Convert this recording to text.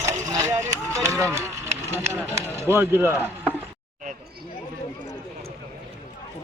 Bajrang.